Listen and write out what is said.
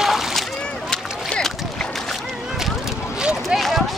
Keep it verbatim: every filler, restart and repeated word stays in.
There you go.